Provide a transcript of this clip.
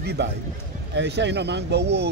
Bíbáyìí ẹ̀ iṣẹ́ yìí náà máa ń gbọ́ owó.